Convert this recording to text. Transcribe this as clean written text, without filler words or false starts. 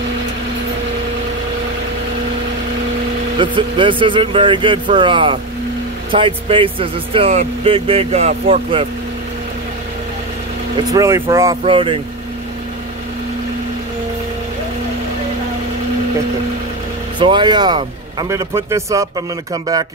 This isn't very good for tight spaces. It's still a big, big forklift. It's really for off-roading. So I'm going to put this up. I'm going to come back.